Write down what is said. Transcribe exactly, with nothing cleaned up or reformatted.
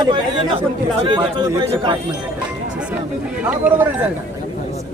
एकशे पाच म्हणजे हा, बरोबर आहे साहेब.